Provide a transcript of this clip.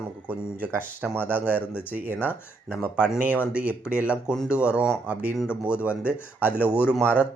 நமக்கு கொஞ்சம் கஷ்டமாக தாங்க இருந்துச்சு. ஏன்னா நம்ம பண்ணையை வந்து எப்படியெல்லாம் கொண்டு வரோம் அப்படின்ற போது வந்து அதில் ஒரு மரத்தை.